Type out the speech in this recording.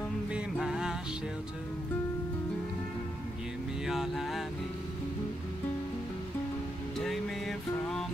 Be my shelter, give me all I need. Take me from.